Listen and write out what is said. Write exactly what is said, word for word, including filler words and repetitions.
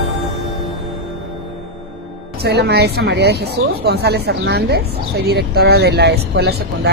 Soy la maestra María de Jesús González Hernández, soy directora de la Escuela Secundaria.